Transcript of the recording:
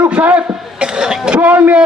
সাহেব।